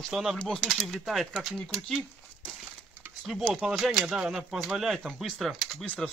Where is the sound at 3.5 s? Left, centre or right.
Centre.